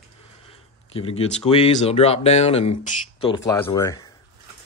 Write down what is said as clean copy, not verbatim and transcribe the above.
Give it a good squeeze, it'll drop down and throw the flies away.